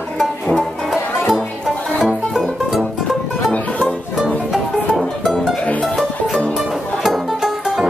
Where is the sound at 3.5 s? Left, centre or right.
Left.